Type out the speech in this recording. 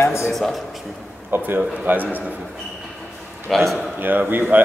Was? Ob wir reisen müssen dafür. Reisen? Yeah, I